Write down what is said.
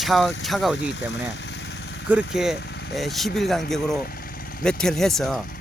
차가워지기 때문에 그렇게 10일 간격으로 매태를 해서.